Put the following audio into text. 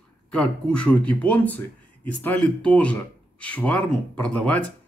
как кушают японцы, и стали тоже шварму продавать.